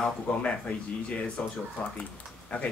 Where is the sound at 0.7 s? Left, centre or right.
Left.